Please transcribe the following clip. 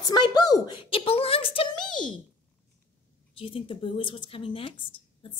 My boo! It belongs to me! Do you think the boo is what's coming next? Let's